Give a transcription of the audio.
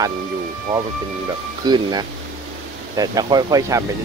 ชันอยู่ เพราะมันเป็นแบบขึ้นนะ แต่จะค่อยๆชันไป